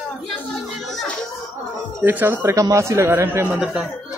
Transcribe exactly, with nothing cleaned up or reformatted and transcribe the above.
एक साथ परिक्रमा सी लगा रहे हैं प्रेम मंदिर का।